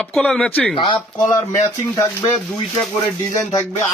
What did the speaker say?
Cup collar matching, cup কলার matching থাকবে, দুইটা করে ডিজাইন থাকবে।